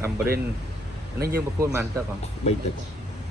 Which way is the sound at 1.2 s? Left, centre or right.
Right.